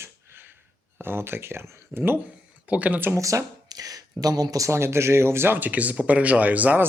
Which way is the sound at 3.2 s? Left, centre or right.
Right.